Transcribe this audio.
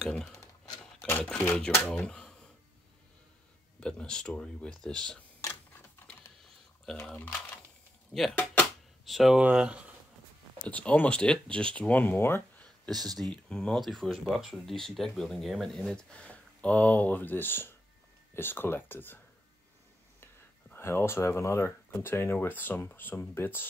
Can kind of create your own Batman story with this. Yeah, so it's almost it. Just one more. This is the Multiverse box for the DC Deckbuilding game, and in it all of this is collected. I also have another container with some bits.